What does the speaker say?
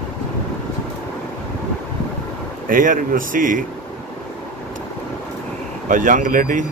Here you see a young lady.